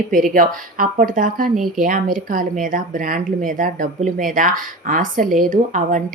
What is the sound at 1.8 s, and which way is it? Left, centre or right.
Speech, right.